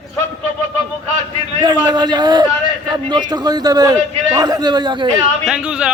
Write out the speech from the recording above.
সত্যব্রত মুখার্জির ব্যাগ লাগা যায়, সব নষ্ট করে দেবে, পালে দেবে যাকে। Thank you sir.